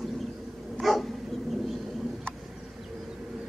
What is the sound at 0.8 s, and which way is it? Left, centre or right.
Dog, centre.